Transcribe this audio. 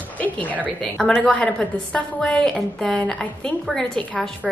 baking and everything. I'm gonna go ahead and put this stuff away, and then I think we're gonna take Cash for